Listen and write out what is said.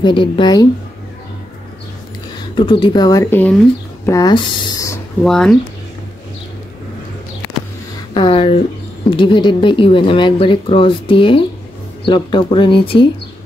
Divided by 2 to the power n plus 1 R divided by UN. আমি একবারে cross দিয়ে লবটা উপরে নিয়েছি।